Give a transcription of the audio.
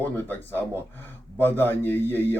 Так само бадання є.